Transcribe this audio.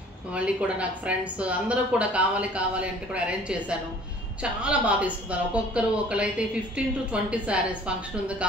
మళ్ళీ కూడా నాకు ఫ్రెండ్స్ అందరూ కూడా కావాలి కావాలి అంటే కూడా అరేంజ్ చేశాను. చాలా బాగా తీసుకున్నారు. ఒక్కొక్కరు ఒకళ్ళైతే 15 to 20 saris function ఉంది.